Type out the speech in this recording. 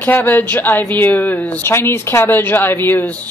Cabbage, I've used Chinese cabbage, I've used